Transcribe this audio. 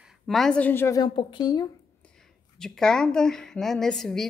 Mas a gente vai ver um pouquinho de cada, né, nesse vídeo.